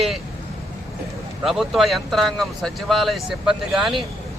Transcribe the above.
ప్రభుత్వ యంత్రాంగం, సచివాలయ సిబ్బంది కానీ,